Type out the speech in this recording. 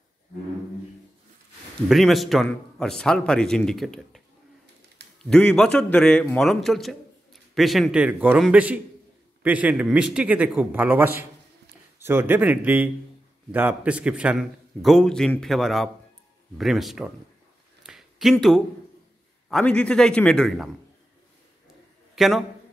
Brimstone or sulphur is indicated. 2 বছর ধরে মলম চলছে, পেশেন্টের গরম বেশি, পেশেন্ট মিষ্টি খেতে খুব ভালোবাসে। So definitely the prescription goes in favour of brimstone. কিন্তু আমি দিতে চাইছি মেডোরিনাম। কেন?